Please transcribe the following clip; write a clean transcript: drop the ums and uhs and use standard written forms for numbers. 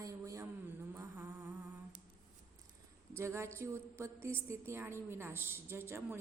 वयं नुमः. जगाची उत्पत्ती, स्थिती आणि विनाश ज्याच्यामुळे.